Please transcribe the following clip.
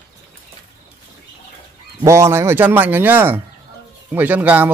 Bò này cũng phải chăn mạnh rồi nhá. Không phải chăn gà mà.